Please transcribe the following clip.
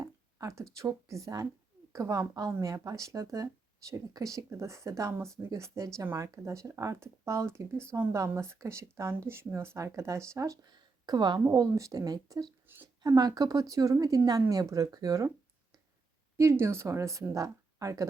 Artık çok güzel kıvam almaya başladı. Şöyle kaşıkla da size damlasını göstereceğim arkadaşlar. Artık bal gibi son damlası kaşıktan düşmüyorsa arkadaşlar kıvamı olmuş demektir. Hemen kapatıyorum ve dinlenmeye bırakıyorum. Bir gün sonrasında arkadaşlar.